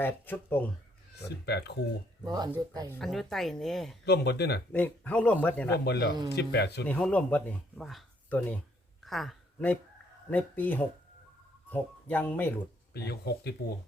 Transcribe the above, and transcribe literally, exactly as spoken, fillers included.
ปดชุดตรง สิบแปดคู่ บ่อันอยู่ใต้ อันอยู่ใต้นี่ ร่วมหมดด้วยนะ นี่เฮาร่วมเบิดนี่นะ ร่วมหมดแล้วสิบแปดชุด นี่เฮาร่วมเบิดนี่ บ่ ตัวนี้ ค่ะ ในในปีหกหกยังไม่หลุด ปีหกที่ปู